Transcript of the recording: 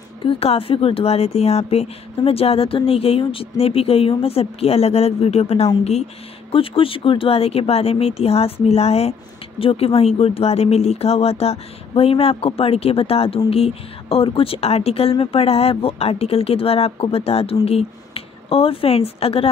क्योंकि काफ़ी गुरुद्वारे थे यहाँ पे, तो मैं ज़्यादा तो नहीं गई हूँ, जितने भी गई हूँ मैं सबकी अलग अलग वीडियो बनाऊँगी। कुछ कुछ गुरुद्वारे के बारे में इतिहास मिला है जो कि वहीं गुरुद्वारे में लिखा हुआ था, वही मैं आपको पढ़ के बता दूँगी। और कुछ आर्टिकल में पढ़ा है वो आर्टिकल के द्वारा आपको बता दूँगी। और फ्रेंड्स, अगर